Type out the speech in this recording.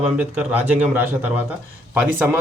అంబేద్కర్ రాజ్యాంగం రాసిన తర్వాత 10